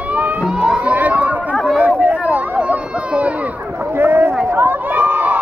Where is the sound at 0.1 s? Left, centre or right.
Right.